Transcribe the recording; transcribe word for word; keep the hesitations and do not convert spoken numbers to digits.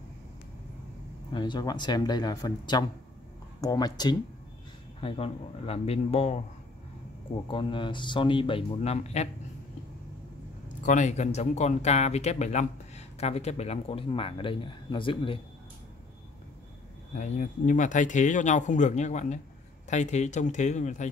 Đấy, cho các bạn xem đây là phần trong bo mạch chính, hay còn gọi là main bo của con Sony bảy một năm S. Con này gần giống con K W bảy lăm. K W bảy lăm có cái mảng ở đây nữa, nó dựng lên. Đấy, nhưng mà thay thế cho nhau không được nhé các bạn nhé. Thay thế trông thế rồi mà thay.